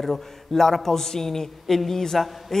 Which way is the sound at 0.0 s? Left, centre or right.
Centre.